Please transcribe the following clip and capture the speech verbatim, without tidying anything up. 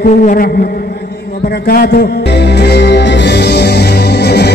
Warahmatullahi wabarakatuh.